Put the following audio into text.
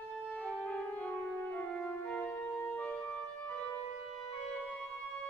(no speech)